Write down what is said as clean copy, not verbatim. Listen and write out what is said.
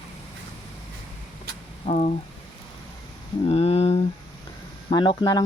Oh. Manok na lang.